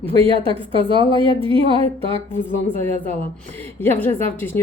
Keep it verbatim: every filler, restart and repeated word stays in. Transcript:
Бо я так сказала, Ядвіга, так вузлом зав'язала. Я вже завтрашнього.